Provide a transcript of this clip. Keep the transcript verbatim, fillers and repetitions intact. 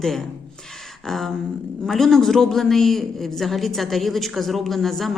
Ем, Малюнок зроблений, взагалі ця тарілочка зроблена за